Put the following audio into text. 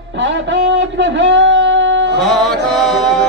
たたきませ。